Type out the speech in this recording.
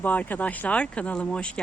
Arkadaşlar, kanalıma hoş geldiniz.